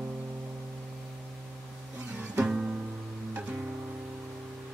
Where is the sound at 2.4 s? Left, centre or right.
Centre.